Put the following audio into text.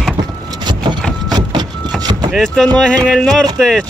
Esto no es en el norte.